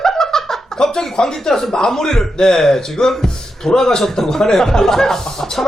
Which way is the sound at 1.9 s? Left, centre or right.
Centre.